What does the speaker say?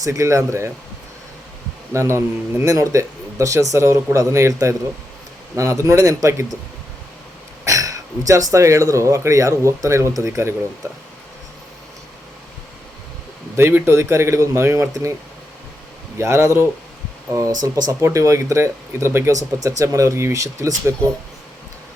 ಸಿಗಲಿಲ್ಲ ಅಂದರೆ, ನಾನು ನಿನ್ನೆ ನೋಡಿದೆ, ದರ್ಶನ್ ಸರ್ ಅವರು ಕೂಡ ಅದನ್ನೇ ಹೇಳ್ತಾಯಿದ್ರು. ನಾನು ಅದನ್ನ ನೋಡೇ ನೆನಪಾಕಿದ್ದು. ವಿಚಾರಿಸಿದಾಗ ಹೇಳಿದ್ರು, ಆ ಕಡೆ ಯಾರೂ ಹೋಗ್ತಾನೆ ಇರುವಂಥ ಅಧಿಕಾರಿಗಳು ಅಂತ. ದಯವಿಟ್ಟು ಅಧಿಕಾರಿಗಳಿಗೆ ಒಂದು ಮನವಿ ಮಾಡ್ತೀನಿ, ಯಾರಾದರೂ ಸ್ವಲ್ಪ ಸಪೋರ್ಟಿವ್ ಆಗಿದ್ದರೆ ಇದ್ರ ಬಗ್ಗೆ ಒಂದು ಸ್ವಲ್ಪ ಚರ್ಚೆ ಮಾಡಿ ಅವ್ರಿಗೆ ಈ ವಿಷಯ ತಿಳಿಸ್ಬೇಕು.